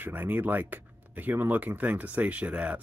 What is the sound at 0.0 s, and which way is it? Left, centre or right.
Speech, right.